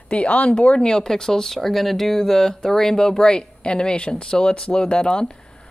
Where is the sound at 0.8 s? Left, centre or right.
Centre.